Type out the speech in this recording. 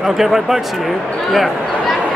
I'll get right back to you. Yeah.